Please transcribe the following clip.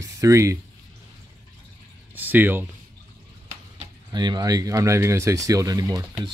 3 sealed. I'm not even going to say sealed anymore because